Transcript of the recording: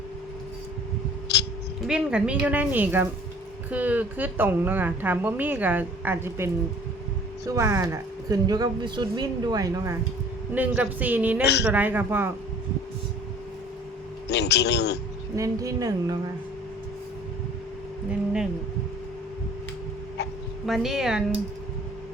วินกันมีอยู่ในนี่ก็คือตรงเนาะค่ะถามบ่มีก็อาจจะเป็น คือว่าล่ะ ขึ้นอยู่กับสุดวินด้วยเนาะค่ะ1กับ4นี่เน้นตัวใดค่ะพ่อ เน้นที่หนึ่ง เน้นที่1เนาะค่ะ เน้น1มันนี่อัน